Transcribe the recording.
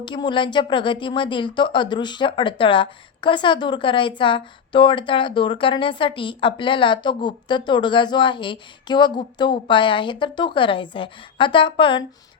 की मुलांच्या प्रगतीमधील तो अदृश्य अडथळा कसा दूर करायचा? तो अडथळा दूर करण्यासाठी आपल्याला तो गुप्त तोडगा जो आहे किंवा गुप्त उपाय आहे तर तो करायचा आहे. आता आपण.